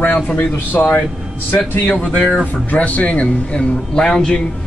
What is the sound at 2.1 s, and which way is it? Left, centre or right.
Speech, left.